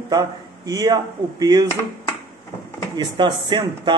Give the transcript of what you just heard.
Tá? E o peso está sentado.